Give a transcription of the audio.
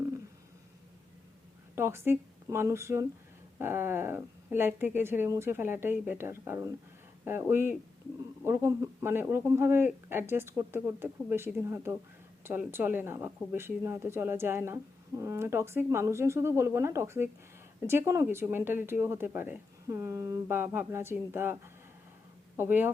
Toxic মানুষজন life থেকে ঝেড়ে মুছে ফেলাটাই বেটার, কারণ ওই ওরকম মানে ওরকমভাবে অ্যাডজাস্ট করতে করতে খুব বেশি দিন হয়তো চলে না বা খুব বেশি দিন হয়তো চলা যায় না। টক্সিক মানুষজন শুধু বলবো না, টক্সিক যে কোনো কিছু, মেন্টালিটিও হতে পারে বা ভাবনা চিন্তা, ওয়ে অফ।